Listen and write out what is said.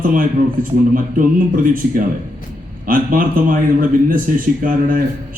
പ്രവർത്തിച്ചുകൊണ്ട് മറ്റൊന്നും പ്രതീക്ഷിക്കാതെ ആത്മാർത്ഥമായി നമ്മുടെ ഭിന്നശേഷിക്കാരുടെ.